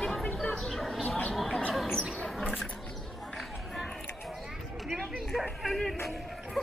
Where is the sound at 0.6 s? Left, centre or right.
Centre.